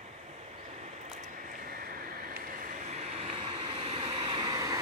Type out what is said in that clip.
(no speech)